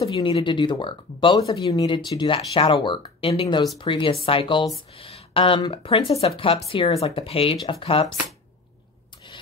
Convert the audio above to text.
Of you needed to do the work. Both of you needed to do that shadow work, ending those previous cycles. Princess of Cups here is like the Page of Cups.